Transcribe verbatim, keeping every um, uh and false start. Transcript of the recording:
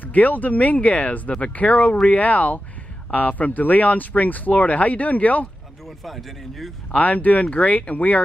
Gil Dominguez, the Vaquero Real uh, from De Leon Springs, Florida. How you doing, Gil? I'm doing fine, Denny, and you? I'm doing great, and we are